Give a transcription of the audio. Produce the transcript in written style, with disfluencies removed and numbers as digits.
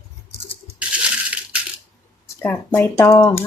กับใบตอง